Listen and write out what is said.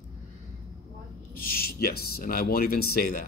Yes, and I won't even say that.